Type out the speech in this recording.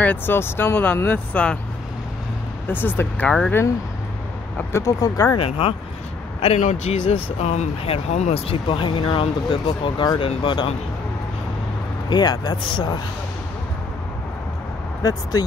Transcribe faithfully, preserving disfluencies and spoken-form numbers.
All right, so stumbled on this. Uh, this is the garden, a biblical garden, huh? I didn't know Jesus um, had homeless people hanging around the biblical garden, but um, yeah, that's uh, that's the